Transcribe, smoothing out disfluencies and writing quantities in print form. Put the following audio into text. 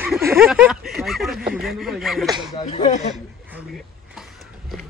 Tripod വെച്ച് സുഖേന്ദ്ര കളിക്കാൻ.